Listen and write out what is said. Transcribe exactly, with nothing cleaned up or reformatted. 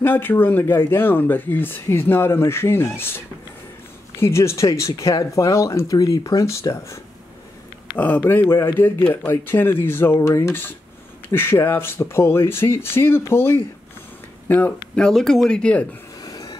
Not to run the guy down, but he's, he's not a machinist. He just takes a C A D file and three D prints stuff. Uh, but anyway, I did get like ten of these O-rings, the shafts, the pulley. See, see the pulley? Now, now look at what he did.